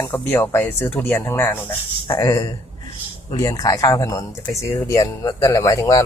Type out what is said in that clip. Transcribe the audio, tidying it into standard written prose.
ก็เบี้ยวไปซื้อทุเรียนข้างหน้านู่นนะเออ ทุเรียนขายข้างถนนจะไปซื้อทุเรียนนั่นแหละหมายถึงว่า